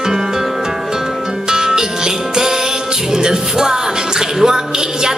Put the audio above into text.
Il était une fois, très loin et il y a